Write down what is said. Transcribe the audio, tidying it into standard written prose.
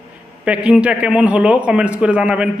প্যাকিংটা কেমন হলো কমেন্টস করে জানাবেন।